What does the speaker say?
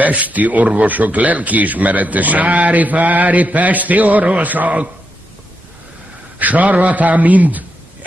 Pesti orvosok lelkiismeretesen. Fári, fári, pesti orvosok! Sarlatán mind.